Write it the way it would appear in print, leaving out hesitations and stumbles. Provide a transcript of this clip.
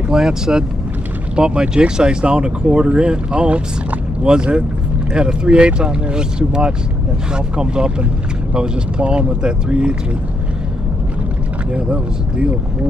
Lance said, bumped my jig size down to 1/4 ounce. Was it? Had a 3/8 on there, that's too much. That shelf comes up and I was just plowing with that 3/8. But yeah, that was the deal.